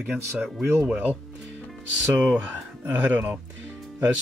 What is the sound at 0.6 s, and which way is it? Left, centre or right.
Speech, right.